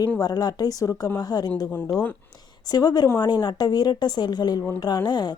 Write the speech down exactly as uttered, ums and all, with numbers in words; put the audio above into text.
வரலாற்றை சுருக்கமாக அறிந்து கொண்டோம். சிவபெருமானின் அட்டவீரட்ட செயல்களில் ஒன்றான.